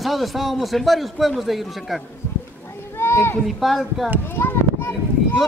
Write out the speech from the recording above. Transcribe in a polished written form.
Estábamos en varios pueblos de Iruchancán, en Cunipalca y